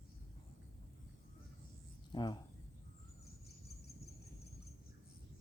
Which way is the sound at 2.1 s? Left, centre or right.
Centre.